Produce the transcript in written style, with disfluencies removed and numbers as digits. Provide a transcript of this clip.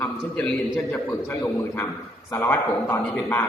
ำฉันจะเรียนฉันจะฝึกฉันลงมือทำสารวัตรผมตอนนี้เป็นบ้า